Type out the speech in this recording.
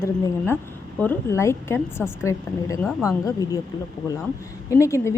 வந்திருந்தீங்கன்னா ஒரு like and subscribe பண்ணிவிடுங்க. வாங்க வீடியோக்குள்ளே போகலாம். இன்றைக்கி இந்த